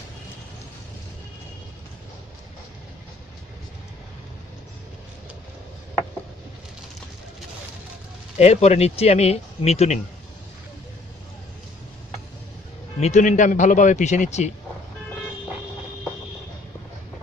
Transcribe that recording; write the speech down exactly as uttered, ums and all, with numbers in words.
এরপরে নিচ্ছি আমি মিথুনিন। মিথুনিনটা আমি ভালোভাবে পিষে নিচ্ছি।